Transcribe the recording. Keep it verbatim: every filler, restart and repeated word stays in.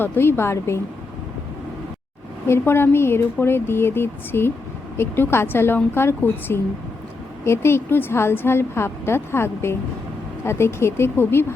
ততই বাড়বে। এরপর আমি এর উপরে দিয়ে দিচ্ছি একটু কাঁচা লঙ্কার কুচি। এতে একটু ঝাল ঝাল ভাবটা থাকবে, তাতে খেতে খুবই।